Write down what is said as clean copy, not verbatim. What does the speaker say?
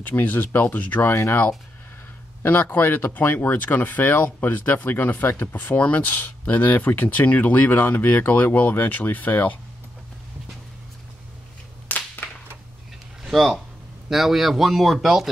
Which means this belt is drying out. And not quite at the point where it's going to fail, but it's definitely going to affect the performance. And then if we continue to leave it on the vehicle, it will eventually fail. So now we have one more belt.